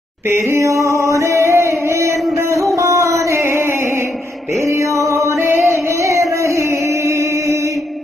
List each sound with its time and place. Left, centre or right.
0.3 s singing: right
4.6 s music: right